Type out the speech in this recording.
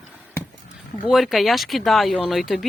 Борька, я ж кидаю воно і тобі.